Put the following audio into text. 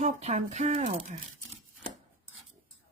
ชอบทานข้าวค่ะ